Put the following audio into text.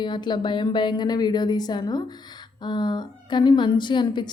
అట్లా భయం భయంగానే వీడియో తీశాను. కానీ మంచిగా అనిపించింది.